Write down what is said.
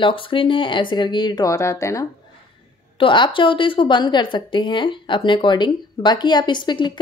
Lock screen है, ऐसे करके ये ड्रॉर आता है ना, तो आप चाहो तो इसको बंद कर सकते हैं अपने अकॉर्डिंग। बाकी आप इस पर क्लिक।